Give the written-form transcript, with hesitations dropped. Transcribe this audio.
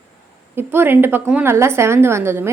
இப்போது ரெண்டு பக்கமும் நல்லா செவந்து வந்ததுமே.